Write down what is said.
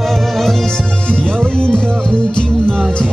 Ялинка у кімнаті.